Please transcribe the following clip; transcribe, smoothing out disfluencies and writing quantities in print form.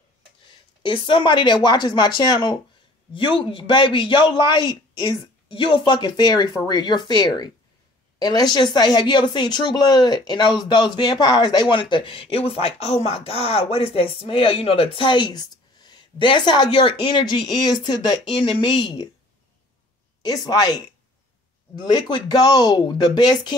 It's somebody that watches my channel. You, baby, your light is, you a fucking fairy for real. You're a fairy. And let's just say, have you ever seen True Blood? And those vampires, they wanted to, it was like, oh my God, what is that smell? You know, the taste. That's how your energy is to the enemy. It's like liquid gold, the best candy.